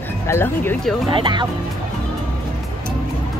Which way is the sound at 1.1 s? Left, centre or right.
Centre.